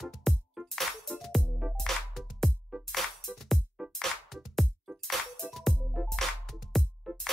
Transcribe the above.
(no speech)